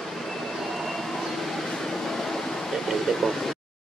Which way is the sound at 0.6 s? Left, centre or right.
Centre.